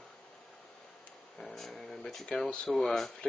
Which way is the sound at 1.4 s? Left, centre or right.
Centre.